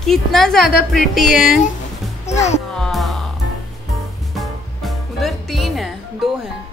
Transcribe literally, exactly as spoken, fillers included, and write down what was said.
कितना ज्यादा प्रिटी है। हाँ, उधर तीन है, दो हैं।